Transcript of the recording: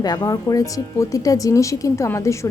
ব্যবহার করেছি। প্রতিটা জিনিসই কিন্তু আমাদের শরীর।